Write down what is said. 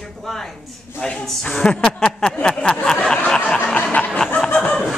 You're blind. I can smell.